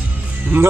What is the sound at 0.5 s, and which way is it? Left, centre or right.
Speech, right.